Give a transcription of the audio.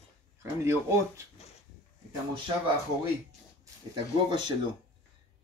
יכולים לראות את המושב האחורי, את הגובה שלו.